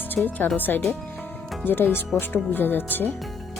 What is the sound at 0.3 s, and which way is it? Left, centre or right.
Speech, left.